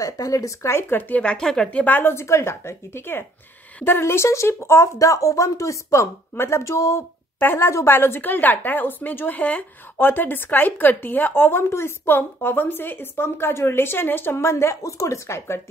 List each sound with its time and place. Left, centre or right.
0.0 s speech: left
0.6 s speech: left
1.2 s speech: centre
1.7 s speech: left